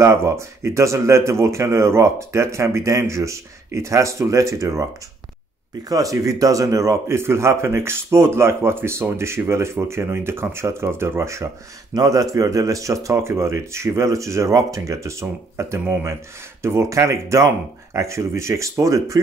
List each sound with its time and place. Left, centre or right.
0.0 s speech: right
5.9 s speech: right
11.9 s a man's voice: right